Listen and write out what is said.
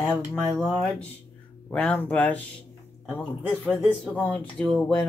I have my large round brush, and for this we're going to do a wet